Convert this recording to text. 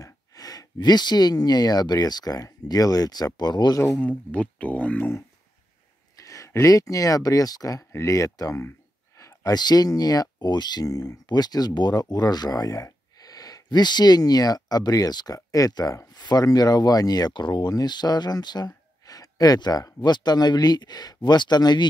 Весенняя обрезка делается по розовому бутону. Летняя обрезка летом, осенняя осенью, после сбора урожая. Весенняя обрезка – это формирование кроны саженца, это восстановить.